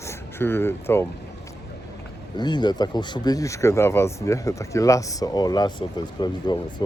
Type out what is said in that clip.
Tą linę, taką szubieniczkę na was, nie? Takie lasso, o, lasso to jest prawidłowe słowo.